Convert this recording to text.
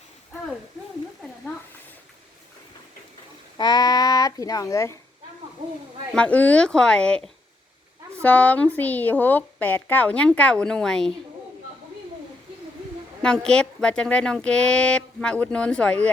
เออคืออยุบไปแล้วเนาะ ปาดพี่น้องเอ้ย มักอื้อข่อย 2 4 6 8 9ยังเก้าหน่วย น้องเก็บว่าจังได้น้องเก็บมาอุดหนุนสอยเอื้อ